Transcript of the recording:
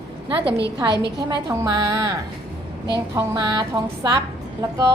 น่าจะมีใครมีแค่แม่ทองมา แม่ทองมาทองซับแล้วก็